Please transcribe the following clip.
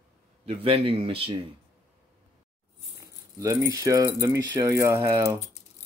The vending machine. Let me show y'all how.